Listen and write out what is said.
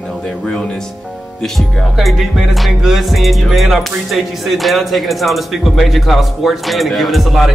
You know, that realness. This your guy. Okay, D, man, it's been good seeing you, man. I appreciate you sitting down, taking the time to speak with Major Cloud Sports, man, and giving us a lot of